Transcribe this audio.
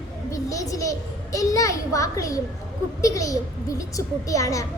വില്ലേജിലെ എല്ലാ യുവാക്കളെയും കുട്ടികളെയും വിളിച്ചു കൂട്ടിയാണ്.